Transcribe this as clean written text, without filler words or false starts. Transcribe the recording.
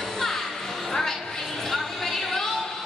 Flag. All right, Marines, are we ready to roll?